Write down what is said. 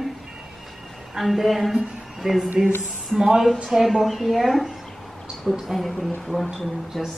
And then there's this small table here to put anything if you want to just.